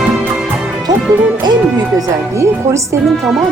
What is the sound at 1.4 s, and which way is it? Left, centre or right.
Speech, right.